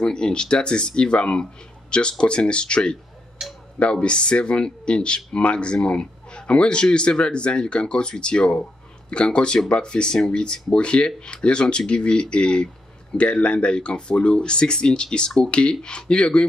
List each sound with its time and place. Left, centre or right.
0.0 s speech: left
3.4 s speech: centre
3.8 s speech: left